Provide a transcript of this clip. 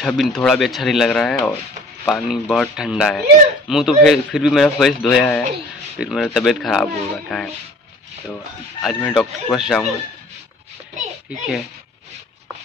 अभी थोड़ा भी अच्छा नहीं लग रहा है और पानी बहुत ठंडा है। मुंह तो फिर भी मेरा फेस धोया है, फिर मेरा तबीयत ख़राब हो रखा है। तो आज मैं डॉक्टर के पास जाऊँगा, ठीक है।